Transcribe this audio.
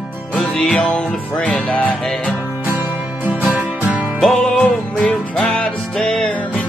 Was the only friend I had. Bull O'Meal tried to stare me.